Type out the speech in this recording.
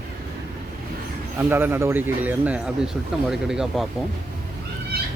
அன்றாட நடவடிக்கைகள் என்ன அப்படின்னு சொல்லிட்டு நம்ம அடிக்கடிக்காக பார்ப்போம்.